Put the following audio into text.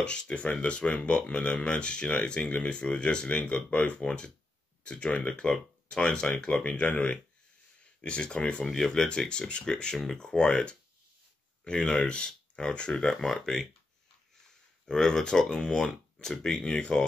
Dutch defender Sven Botman and Manchester United's England midfielder Jesse Lingard both wanted to join the club, Tyneside club in January. This is coming from the Athletic, subscription required. Who knows how true that might be. However, Tottenham want to beat Newcastle.